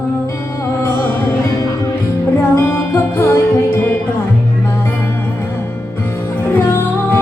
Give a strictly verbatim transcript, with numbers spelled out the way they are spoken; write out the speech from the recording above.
รอเขาคอยให้เธอกลับมา รอ